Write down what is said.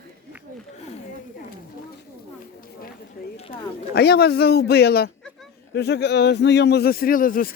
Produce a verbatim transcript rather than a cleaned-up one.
А я вас загубила. Ви вже е, знайому зустріла з.